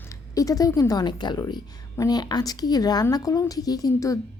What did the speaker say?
এটাতেও কিন্তু অনেক ক্যালোরি। মানে আজকে রান্না করলাম ঠিকই, কিন্তু